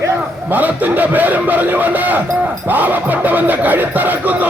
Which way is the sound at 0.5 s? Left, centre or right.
Right.